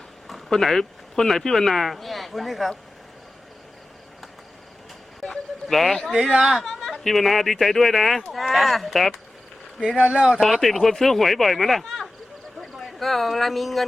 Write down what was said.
คนไหน คนไหนพี่วนา คนนี้ครับ เหรอ ดีนะ พี่วนาดีใจด้วยนะ จ้า ครับ ดีนะแล้ว ปกติเป็นคนซื้อหวยบ่อยไหมล่ะ ก็เวลามีเงิน